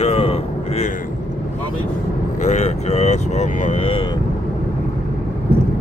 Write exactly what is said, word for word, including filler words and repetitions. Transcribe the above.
Yeah, yeah. Long Beach? Yeah, cuz that's what I'm like, yeah.